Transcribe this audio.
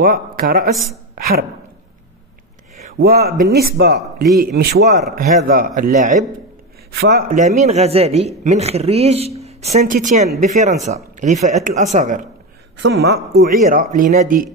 وكرأس حرب. وبالنسبة لمشوار هذا اللاعب، فلامين غزالي من خريج سانتيتيان بفرنسا لفئة الأصاغر، ثم أعير لنادي.